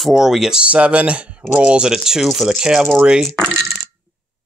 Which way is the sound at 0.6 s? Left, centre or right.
Right.